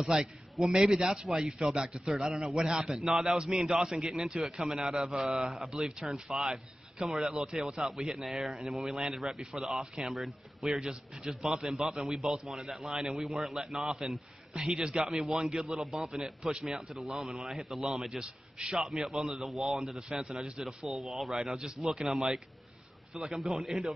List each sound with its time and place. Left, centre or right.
0.0 s a man's voice: centre
1.6 s a man's voice: centre
4.4 s a man's voice: centre
5.3 s a man's voice: centre
15.0 s a man's voice: centre
18.2 s a man's voice: right
19.0 s a man's voice: centre